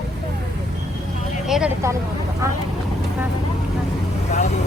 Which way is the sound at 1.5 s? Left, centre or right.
Centre.